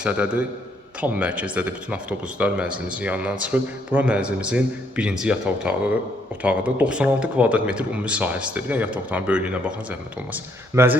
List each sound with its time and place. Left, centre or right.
0.0 s speech: centre